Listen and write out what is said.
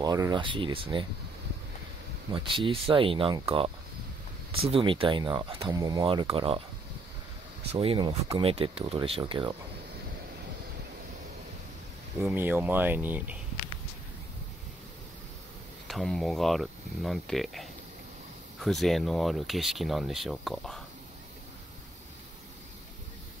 あるらしいですね。まあ、小さいなんか粒みたいな田んぼもあるから、そういうのも含めてってことでしょうけど、海を前に田んぼがあるなんて風情のある景色なんでしょうか。